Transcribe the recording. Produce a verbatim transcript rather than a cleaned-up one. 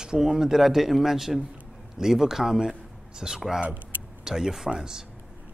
For women that I didn't mention, leave a comment, subscribe, tell your friends.